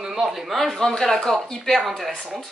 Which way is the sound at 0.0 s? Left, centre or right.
Centre.